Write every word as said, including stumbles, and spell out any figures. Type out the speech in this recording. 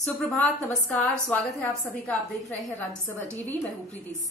सुप्रभात, नमस्कार, स्वागत है आप सभी का। आप देख रहे हैं राज्यसभा टीवी, मैं हूं प्रीति।